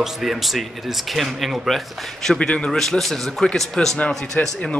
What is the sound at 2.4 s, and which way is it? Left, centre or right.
Speech, centre.